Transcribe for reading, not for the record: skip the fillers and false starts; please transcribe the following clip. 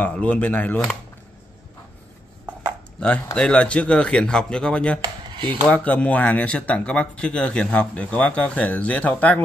Mở luôn bên này luôn. Đây, đây là chiếc khiển học nha các bác nhé. Khi các bác mua hàng em sẽ tặng các bác chiếc khiển học để các bác có thể dễ thao tác luôn.